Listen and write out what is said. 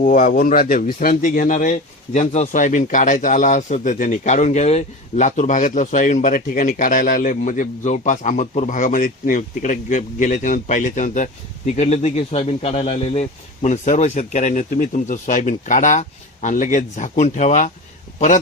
वरुणराजा विश्रांती घेणार आहे. ज्यांचं सोयाबीन काढायचं आला असेल तर त्यांनी काढून घ्यावे. लातूर भागातलं सोयाबीन बऱ्याच ठिकाणी काढायला आले, म्हणजे जवळपास अहमदपूर भागामध्ये तिकडे गेल्याच्या नंतर पाहिल्याच्या नंतर तिकडले देखील सोयाबीन काढायला आलेले. म्हणून सर्व शेतकऱ्यांनी तुम्ही तुमचं सोयाबीन काढा आणि लगेच झाकून ठेवा परत.